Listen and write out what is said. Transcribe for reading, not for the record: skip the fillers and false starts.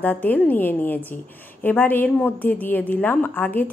তেল নিয়ে নিয়েছি। এবার এর মধ্যে দিয়ে দিলাম আগে।